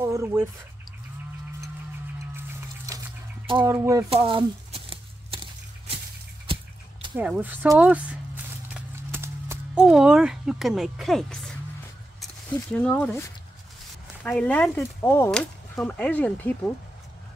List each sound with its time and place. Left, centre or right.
0.0 s speech: centre
3.4 s speech: right
4.2 s a sound: right
7.2 s speech: centre
8.6 s a sound: centre
12.7 s speech: centre
14.2 s speech: centre